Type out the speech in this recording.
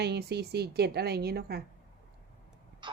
447 อะไรอย่างงี้เนาะค่ะ